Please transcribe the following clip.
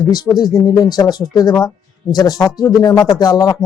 20-25 দিন নিলে ইনশাল্লাহ সুস্থ হয়ে যাবা। ইনশাল্লাহ 17 দিনের মাথাতে আল্লাহ।